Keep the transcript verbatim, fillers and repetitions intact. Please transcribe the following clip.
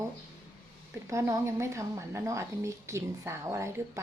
เป็นเพราะน้องยังไม่ทำหมันแล้วน้องอาจจะมีกลิ่นสาวอะไรหรือเปล่า